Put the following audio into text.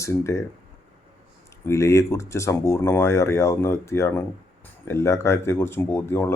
ന്റെ വിലയെക്കുറിച്ച് സമ്പൂർണ്ണമായി അറിയാവുന്ന വ്യക്തിയാണ്. എല്ലാ കാര്യത്തെക്കുറിച്ചും ബോധ്യമുള്ള.